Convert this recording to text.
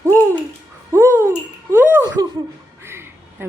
উ উ উ।